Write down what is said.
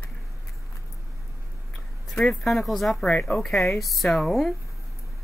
Three of Pentacles upright. Okay, so.